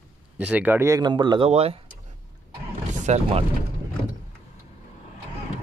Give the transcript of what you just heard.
जैसे गाड़ी का एक नंबर लगा हुआ है, सेल्फ मार्ट।